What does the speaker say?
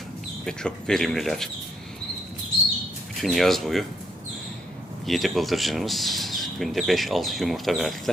Ve çok verimliler. Bütün yaz boyu 7 bıldırcınımız günde 5-6 yumurta verdiler.